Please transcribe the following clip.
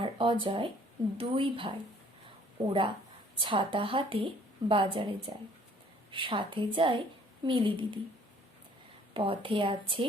অজয় দুই ভাই, ওরা ছাতা হাতে বাজারে যায়, সাথে যায় মিলি দিদি। পথে আছে।